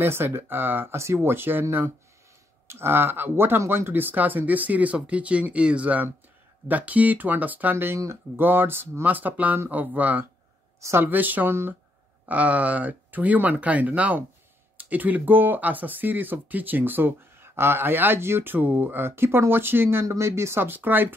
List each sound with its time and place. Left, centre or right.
0.0 s speech: right
7.7 s speech: right
10.8 s a woman's voice: right
11.1 s speech: right
12.3 s speech: right